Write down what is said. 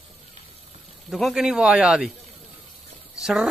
दिक्खो किन्नी आवाज आ दी।